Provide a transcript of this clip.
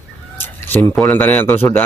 Simple lang tanan atong sudan.